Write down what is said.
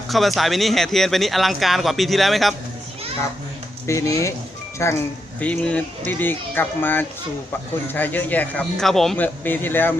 เข้าพรรษาปีนี้แห่เทียนปีนี้อลังการกว่าปีที่แล้วไหมครับ ครับ ปีนี้ช่างฝีมือดีๆกลับมาสู่คนใช้เยอะแยะครับ ครับผม เมื่อปีที่แล้ว